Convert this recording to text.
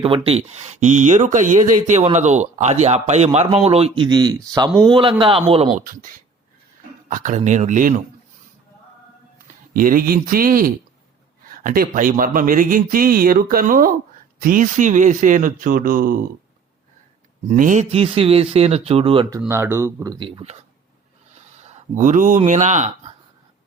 ఈ ఎరుక ఏదైతే ఉన్నదో అది ఆ పై మర్మములో ఇది సమూలంగా అమూలమవుతుంది. అక్కడ నేను లేను. ఎరిగించి అంటే పై మర్మం ఎరిగించి ఎరుకను తీసివేసేను చూడు, నే తీసివేసేను చూడు అంటున్నాడు గురుదేవులు. గురువు మినా.